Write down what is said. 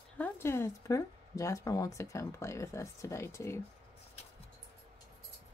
Hi, Jasper. Jasper wants to come play with us today, too.